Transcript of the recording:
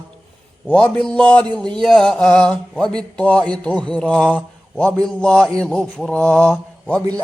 വബില്ലാദി ളിയാഅ വബിത്താഇ തുഹ്റ വബില്ലാഇ ളുഫ്റ. വബിൽ.